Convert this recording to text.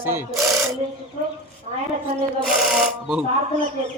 చెల్లించుతూ ఆయన సన్నిధిలో మనము ప్రార్థన చేసి.